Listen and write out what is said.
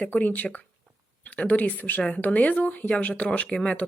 Корінчик доріс вже донизу, я вже трошки метод.